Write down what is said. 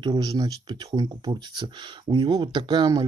Который уже начал потихоньку портиться. У него вот такая